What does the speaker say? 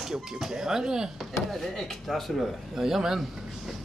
Ok. Her Her er det ekte, ser du. Ja, jammen.